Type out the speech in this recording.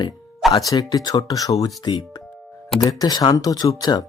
আছে একটি ছোট্ট সবুজ দ্বীপ, দেখতে শান্ত চুপচাপ।